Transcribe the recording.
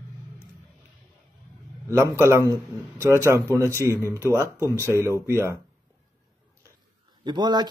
Lamka lang Churachandpur na chi mim tu at pum sei lou pi a. Ibola.